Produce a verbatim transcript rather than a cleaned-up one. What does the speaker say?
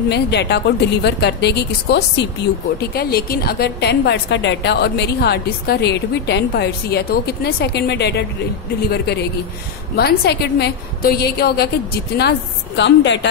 में डाटा को डिलीवर कर देगी। किसको? C P U को, ठीक है। लेकिन अगर टेन बाइट्स का डाटा और मेरी हार्ड डिस्क का रेट भी टेन बाइट्स ही है, तो वो कितने सेकंड में डाटा डिलीवर करेगी? वन सेकंड में। तो ये क्या होगा कि जितना कम डाटा।